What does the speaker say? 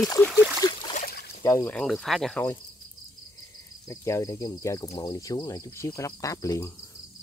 Chơi mà ăn được phá cho thôi. Nó chơi đây chứ mình chơi cục mồi này xuống là chút xíu cái lóc táp liền.